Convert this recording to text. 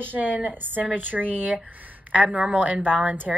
Symmetry, abnormal involuntary.